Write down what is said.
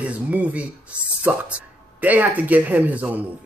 His movie sucked. They had to give him his own movie.